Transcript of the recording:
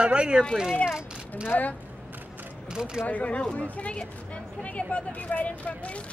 Right here, please. Anaya, both your eyes right here, please. Can I get both of you right in front, please?